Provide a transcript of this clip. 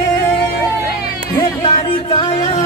હે તારી કાયા.